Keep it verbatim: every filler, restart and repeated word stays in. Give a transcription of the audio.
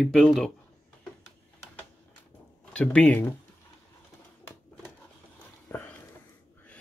Build up to being.